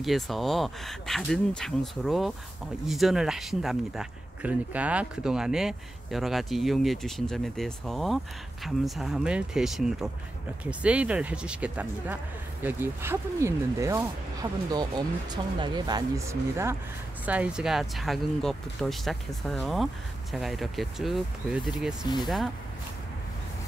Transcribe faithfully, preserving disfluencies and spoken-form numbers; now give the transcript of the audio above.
여기에서 다른 장소로 어, 이전을 하신답니다. 그러니까 그동안에 여러 가지 이용해 주신 점에 대해서 감사함을 대신으로 이렇게 세일을 해 주시겠답니다. 여기 화분이 있는데요. 화분도 엄청나게 많이 있습니다. 사이즈가 작은 것부터 시작해서요. 제가 이렇게 쭉 보여드리겠습니다.